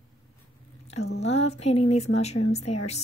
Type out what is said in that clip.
I love painting these mushrooms. They are